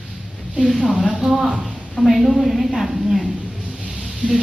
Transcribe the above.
ตี 2แล้วพ่อทำไมลูกยังไม่กลับเนี่ย ดึก